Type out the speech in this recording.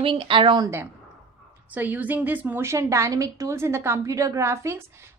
Moving around them. So using these motion dynamic tools in the computer graphics,